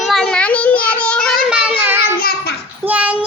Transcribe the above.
નાની ન્યારે હે.